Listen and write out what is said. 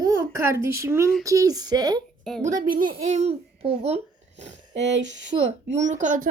Bu kardeşiminki ise Evet. Bu da benim en povum. Şu yumruk atan.